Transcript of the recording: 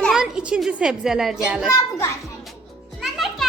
Zaman ikinci sebzələr gəlir. Bu. Mənə.